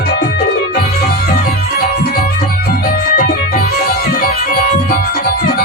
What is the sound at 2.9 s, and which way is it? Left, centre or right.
Music, left.